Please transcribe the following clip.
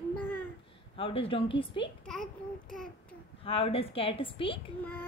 How does donkey speak? How does cat speak?